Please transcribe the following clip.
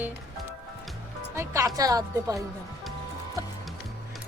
আমি কাঁচা রাঁধতে পারি না।